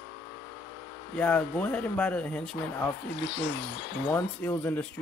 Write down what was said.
Yeah, go ahead and buy the henchman outfit because once it was in the street.